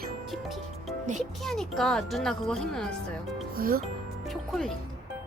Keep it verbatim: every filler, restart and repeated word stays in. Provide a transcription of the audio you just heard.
티피? 네. 티피 하니까 누나 그거 생각났어요. 뭐요? 초콜릿.